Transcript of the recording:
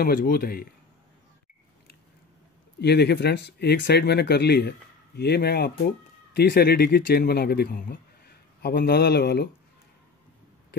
मजबूत है ये। ये देखिए फ्रेंड्स, एक साइड मैंने कर ली है। ये मैं आपको 30 LED की चेन बना के दिखाऊंगा। आप अंदाज़ा लगा लो।